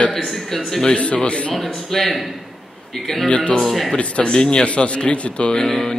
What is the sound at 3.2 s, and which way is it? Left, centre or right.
Speech, left.